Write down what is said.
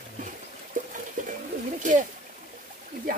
이렇게 이게.